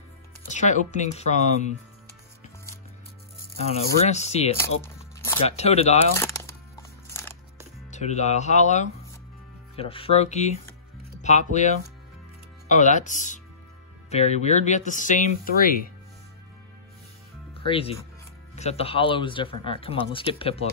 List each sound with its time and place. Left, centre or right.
0.5 s speech: left
4.0 s speech: left
4.6 s music: centre
5.6 s speech: left
6.1 s music: centre
7.9 s speech: left
17.6 s speech: centre